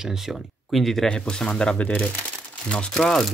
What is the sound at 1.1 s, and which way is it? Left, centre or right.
Speech, centre.